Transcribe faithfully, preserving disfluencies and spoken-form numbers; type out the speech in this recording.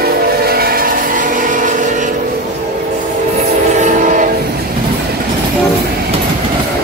(no speech)